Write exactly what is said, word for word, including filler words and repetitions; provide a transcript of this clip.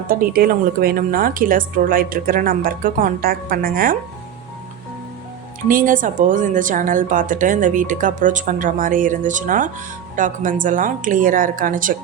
மற்ற டீட்டெயில் உங்களுக்கு வேணும்னா கீழே ஸ்க்ரோல் ஆகிட்டு இருக்கிற நம்பருக்கு காண்டாக்ட் பண்ணுங்கள். நீங்கள் சப்போஸ் இந்த சேனல் பார்த்துட்டு இந்த வீட்டுக்கு அப்ரோச் பண்ணுற மாதிரி இருந்துச்சுன்னா, டாக்குமெண்ட்ஸ் எல்லாம் கிளியராக இருக்கான்னு செக்.